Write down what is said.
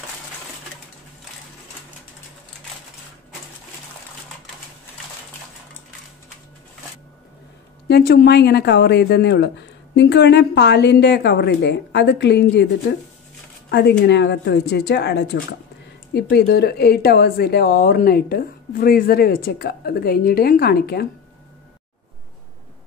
ഞാൻ ചുമ്മാ ഇങ്ങനെ കവർ ചെയ്തെന്നേ ഉള്ളൂ. നിങ്ങൾക്ക് വേണേൽ പാലിന്റെ കവറില്ലേ, അത് ക്ലീൻ ചെയ്തിട്ട് അതിങ്ങനെ അകത്ത് വെച്ചേച്ച് അടച്ചു വെക്കാം. ഇപ്പോൾ ഇതൊരു 8 അവേഴ്സിലെ ഓവർനൈറ്റ് ഫ്രീസറിൽ വെച്ചേക്കാം. അത് കഴിഞ്ഞിട്ട് ഞാൻ കാണിക്കാം.